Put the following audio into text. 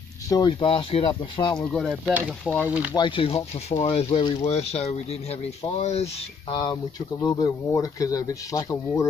Storage basket up the front. We've got our bag of firewood. Way too hot for fires where we were, so we didn't have any fires. We took a little bit of water because they're a bit slack on water.